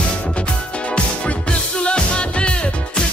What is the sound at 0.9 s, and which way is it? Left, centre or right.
Music, left.